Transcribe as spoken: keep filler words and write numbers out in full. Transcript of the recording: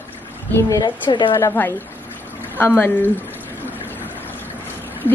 ये मेरा छोटे वाला भाई अमन।